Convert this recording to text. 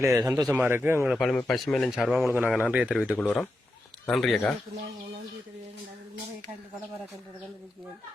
சந்தோஷமாக இருக்குது. எங்களை பசுமையிலும் சார்பாக உங்களுக்கு நாங்கள் நன்றியை தெரிவித்துக் கொள்கிறோம். நன்றி அக்கா. நாங்கள் நன்றி தெரிவிக்கிறோம். நிறைய கண்டு பல மரக்கன்று வந்திருக்கிறேன்.